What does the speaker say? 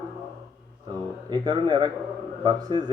তো এই কারণে এরা ভাবছে যে।